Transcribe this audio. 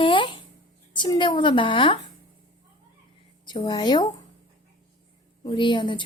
침대보다 나아? 좋아요? 우리 연우.